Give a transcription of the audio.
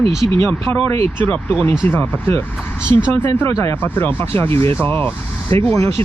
22년 8월에 입주를 앞두고 있는 신상 아파트 신천 센트럴자이 아파트를 언박싱하기 위해서 대구광역시.